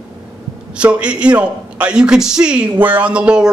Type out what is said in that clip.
So, you know, you could see where on the lower